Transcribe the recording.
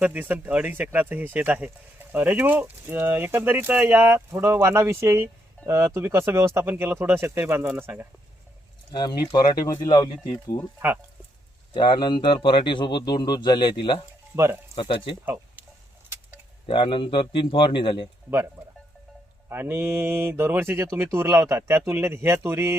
दिसन 2.5 एकराचं हे शेत आहे. राजू, एकंदरीत या थोडं वाणाविषयी तुम्ही कसं व्यवस्थापन केलं, थोडं शेतकरी बांधवांना सांगा. मी पराठीमध्ये लावली ती तूर. त्यानंतर पराठीसोबत दोन डोस झाले आहे तिला खताचे. त्यानंतर तीन फवारणी झाली. बरं बरं आणि दरवर्षी जे तुम्ही तूर लावता त्या तुलनेत ह्या तुरी.